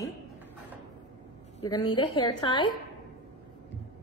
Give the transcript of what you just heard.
You're gonna need a hair tie.